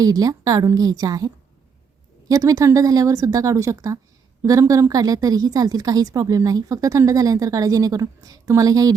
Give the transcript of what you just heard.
इडल्या काढून घ्यायच्या आहेत. या तुम्ही थंड झाल्यावर सुद्धा काढू शकता, गरम गरम काढल्या तरीही चालतील, काहीच प्रॉब्लेम नाही. फक्त थंड झाल्यानंतर काढा, जेणेकरून तुम्हाला ह्या इडल्या.